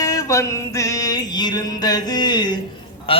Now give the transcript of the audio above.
வந்து இருந்தது.